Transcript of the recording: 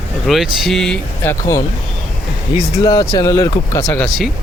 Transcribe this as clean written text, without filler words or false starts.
রয়েছি এখন হিজলা চ্যানেলের খুব কাছাকাছি।